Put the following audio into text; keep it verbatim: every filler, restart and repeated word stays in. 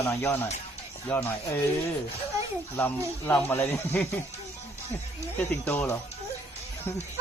หน่อยย่อหน่อย ย่อหน่อย เออ ลำลำอะไรนี่ ใช่สิงโตเหรอ?